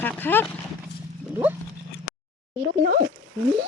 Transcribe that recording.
คักๆ ดู นี่ดูพี่น้อง นี่